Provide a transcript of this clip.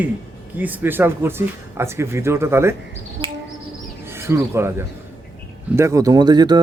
কি স্পেশাল করছি আজকে ভিডিওটা তাহলে শুরু করা যাক। দেখো, তোমাদের যেটা